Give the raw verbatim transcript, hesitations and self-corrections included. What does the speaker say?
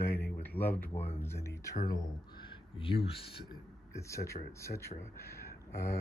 With loved ones and eternal youth, et cetera, et cetera. Uh,